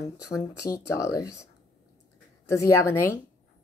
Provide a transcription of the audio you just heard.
$20. Does he have a name?